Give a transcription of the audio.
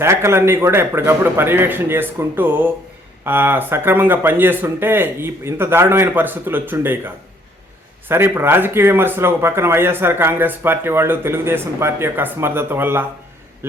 శాఖలన్నీ కూడా ఎప్పటికప్పుడు పర్యవేక్షణ చేసుకుంటూ సక్రమంగా పనిచేస్తుంటే ఇంత దారుణమైన పరిస్థితులు వచ్చుండేవి కాదు. సరే, ఇప్పుడు రాజకీయ విమర్శలు ఒక పక్కన వైఎస్ఆర్ కాంగ్రెస్ పార్టీ వాళ్ళు తెలుగుదేశం పార్టీ యొక్క అసమర్థత వల్ల,